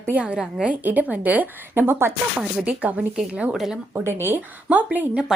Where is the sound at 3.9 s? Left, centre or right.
Right.